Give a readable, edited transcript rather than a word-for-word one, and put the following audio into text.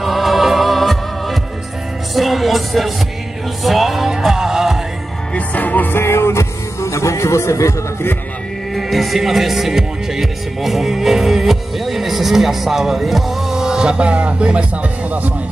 Somos seus filhos, ó Pai. Estamos reunidos. É bom que você veja daqui para lá, em cima desse monte aí, desse morro, bem ali nesse espiaçal ali, já está começando as fundações.